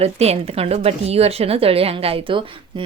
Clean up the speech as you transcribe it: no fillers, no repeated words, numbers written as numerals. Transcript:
ಬರುತ್ತೆ ಅಂದ್ಕೊಂಡು, ಬಟ್ ಈ ವರ್ಷವೂ ತೊಳೆಯಂಗಾಯಿತು.